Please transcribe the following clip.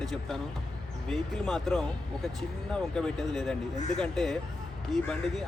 చెప్తాను. వెహికల్ మాత్రం ఒక చిన్న వంక పెట్టేది లేదండి. ఎందుకంటే ఈ బండికి